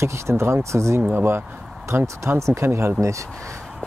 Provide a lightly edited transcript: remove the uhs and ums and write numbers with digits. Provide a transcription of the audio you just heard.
Kriege ich den Drang zu singen, aber Drang zu tanzen kenne ich halt nicht.